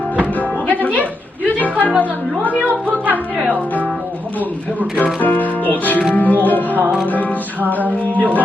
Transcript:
이현장님, 뮤지컬 버전 로미오 부탁드려요. 한번 해볼게요. 오 증오하는 사랑이여.